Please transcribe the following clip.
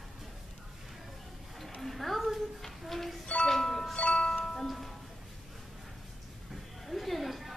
Mountain Horse Village. I'm gonna.